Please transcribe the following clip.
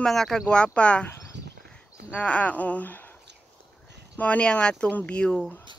Mga kagwapa. Naa oh. Mao ni ang atong view.